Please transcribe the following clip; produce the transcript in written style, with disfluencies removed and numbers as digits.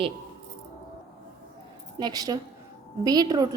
Next beetroot.